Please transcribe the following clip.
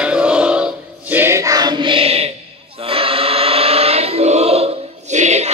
ชิตังเม สาธุ ชิ